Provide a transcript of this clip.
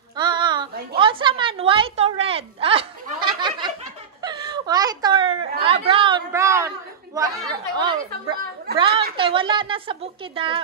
Oo. Unsa man, white or red? White or brown, brown. Oh, brown kay wala na sa bukid ah.